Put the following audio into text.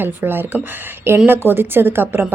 ஹெல்ப்ஃபுல்லாக இருக்கும். எண்ணெய் கொதிச்சதுக்கப்புறம்.